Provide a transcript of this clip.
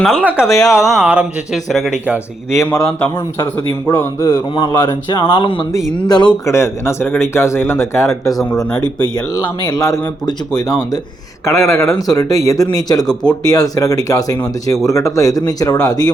நல்ல கதையாக தான் ஆரம்பிச்சிச்சு சிறகடிக்க ஆசை. இதே மாதிரி தான் தமிழும் சரஸ்வதியும் கூட வந்து ரொம்ப நல்லா இருந்துச்சு. ஆனாலும் வந்து இந்த அளவுக்கு கிடையாது. ஏன்னா சிறகடிக்க ஆசையில் அந்த கேரக்டர்ஸ், அவங்களோட நடிப்பு எல்லாமே எல்லாருக்குமே பிடிச்சி போய் தான் வந்து கட கட கடன்னு சொல்லிட்டு எதிர்நீச்சலுக்கு போட்டியாக சிறகடிக்க ஆசைன்னு வந்துச்சு. ஒரு கட்டத்தில் எதிர்நீச்சலை விட அதிக